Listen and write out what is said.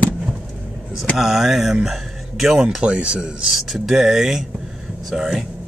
Because I am going places today. Sorry.